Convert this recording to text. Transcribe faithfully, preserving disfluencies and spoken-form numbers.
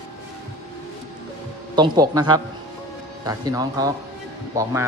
ตรงปกนะครับ จากที่น้องเขาบอกมา